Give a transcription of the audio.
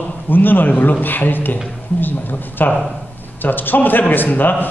웃는 얼굴로 밝게 힘주지 마시고. 자, 처음부터 해보겠습니다.